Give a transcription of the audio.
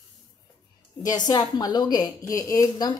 जैसे आप मलोगे ये एकदम।